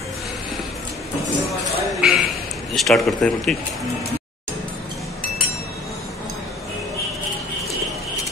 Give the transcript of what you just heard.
Start करते हैं प्रतीक।